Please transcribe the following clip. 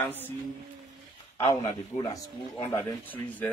Si aw una de go na skul ɔnda dɛn tri dɛn.